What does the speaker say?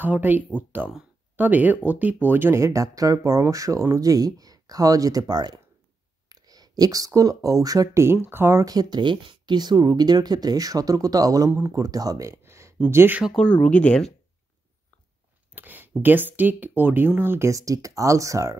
খাওয়াটাই উত্তম। তবে অতি প্রয়োজনে ডাক্তারের পরামর্শ অনুযায়ী খাওয়া যেতে পারে। এক্সকোল ঔষধটি খাওয়ার ক্ষেত্রে কিছু রোগীদের ক্ষেত্রে সতর্কতা অবলম্বন করতে হবে। যে সকল রোগীদের গ্যাস্ট্রিক ও ডিউনাল গ্যাস্ট্রিক আলসার।